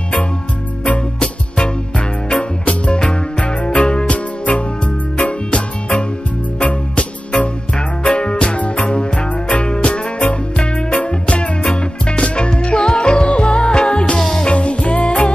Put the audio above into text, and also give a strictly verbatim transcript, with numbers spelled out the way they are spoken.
Whoa, whoa, yeah, yeah.